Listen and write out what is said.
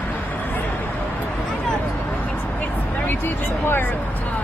We did inquire at the time.